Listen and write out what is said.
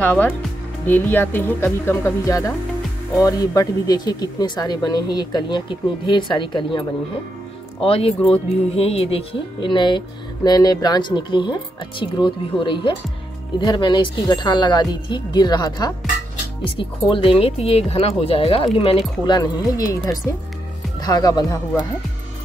Flower daily आते हैं, कभी कम कभी ज़्यादा। और ये बट भी देखिए कितने सारे बने हैं, ये कलियां कितनी ढेर सारी कलियां बनी हैं। और ये ग्रोथ भी हुई है, ये देखिए ये नए नए नए ब्रांच निकली हैं, अच्छी ग्रोथ भी हो रही है। इधर मैंने इसकी गठान लगा दी थी, गिर रहा था, इसकी खोल देंगे तो ये घना हो जाएगा। अभी मैंने खोला नहीं है, ये इधर से धागा बंधा हुआ है।